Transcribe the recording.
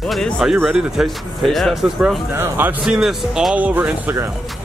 What is this? Are you ready to taste test this, bro? I'm down. I've seen this all over Instagram.